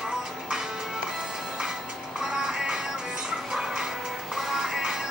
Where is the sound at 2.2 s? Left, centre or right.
Centre.